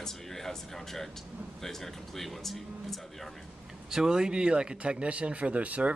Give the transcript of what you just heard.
So he already has the contract that he's going to complete once he gets out of the Army. So will he be like a technician for the server?